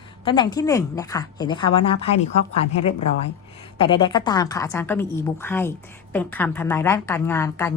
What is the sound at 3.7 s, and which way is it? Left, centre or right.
A woman's voice, centre.